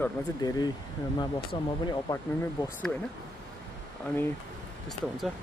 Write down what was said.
चाहिँ धेरैमा बस्छ, म पनि अपार्टमेन्टमै बस्छु होइन। अनि त्यस्तो हुन्छ।